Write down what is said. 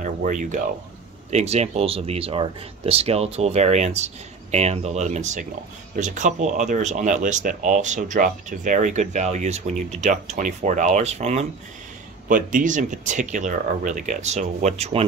Matter where you go. The examples of these are the Skeletool variants and the Leatherman Signal. There's a couple others on that list that also drop to very good values when you deduct $24 from them, but these in particular are really good. So which one